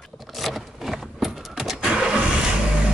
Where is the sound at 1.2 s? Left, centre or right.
Centre.